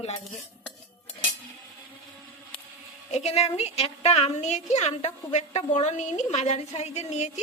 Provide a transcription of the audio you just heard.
লাগবে। এখানে আমি একটা আম নিয়েছি, আমটা খুব একটা বড় নিইনি, মাঝারি সাইজের নিয়েছি।